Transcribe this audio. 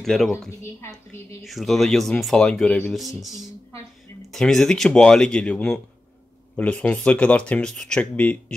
Bakın. Şurada da yazımı falan görebilirsiniz. Temizledikçe bu hale geliyor. Bunu böyle sonsuza kadar temiz tutacak bir